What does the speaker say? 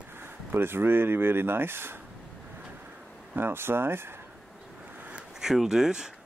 But it's really, really nice outside. Cool dude.